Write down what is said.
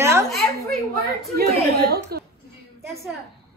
Every word to it. That's a.